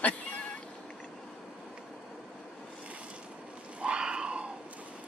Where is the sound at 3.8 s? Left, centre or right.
Centre.